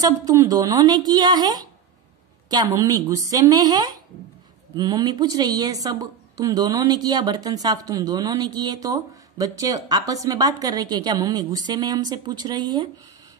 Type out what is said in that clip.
सब तुम दोनों ने किया है? क्या मम्मी गुस्से में है? मम्मी पूछ रही है सब तुम दोनों ने किया, बर्तन साफ तुम दोनों ने किए, तो बच्चे आपस में बात कर रहे कि क्या मम्मी गुस्से में हमसे पूछ रही है।